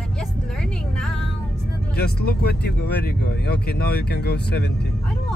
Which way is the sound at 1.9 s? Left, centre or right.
Left.